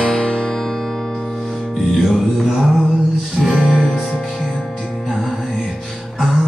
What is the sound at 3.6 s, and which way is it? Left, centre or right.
Music, centre.